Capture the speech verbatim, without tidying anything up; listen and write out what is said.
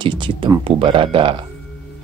Cicit Empu Barada.